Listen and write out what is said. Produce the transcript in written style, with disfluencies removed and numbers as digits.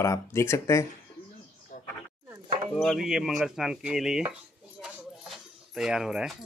और आप देख सकते हैं। तो अभी ये मंगल स्नान के लिए तैयार हो रहा है।